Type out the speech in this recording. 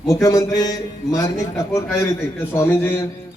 મુખ્યમંત્રી માર્મિક ટકોર કઈ રીતે કે સ્વામીજી.